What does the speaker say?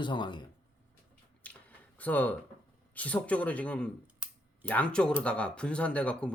상황이에요. 그래서 지속적으로 지금 양쪽으로다가 분산돼 갖고.